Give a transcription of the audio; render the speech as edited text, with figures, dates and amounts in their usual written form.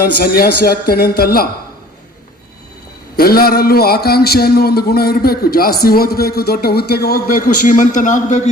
ನಾನು ಸನ್ಯಾಸಿ ಆಗ್ತೇನೆ ಅಂತಲ್ಲ. ಎಲ್ಲರಲ್ಲೂ ಆಕಾಂಕ್ಷೆ ಅನ್ನೋ ಒಂದು ಗುಣ ಇರಬೇಕು. ಜಾಸ್ತಿ ಓದಬೇಕು, ದೊಡ್ಡ ಹುದ್ದೆಗೆ ಹೋಗಬೇಕು, ಶ್ರೀಮಂತನಾಗಬೇಕು.